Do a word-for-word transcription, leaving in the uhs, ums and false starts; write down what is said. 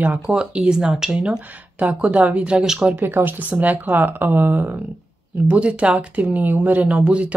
Jako i značajno. Tako da vi, drage škorpije, kao što sam rekla, uh, budite aktivni, umereno, budite.